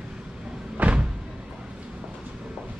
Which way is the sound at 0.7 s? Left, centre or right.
Right.